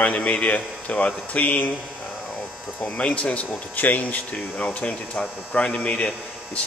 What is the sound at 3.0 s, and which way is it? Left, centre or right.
Speech, left.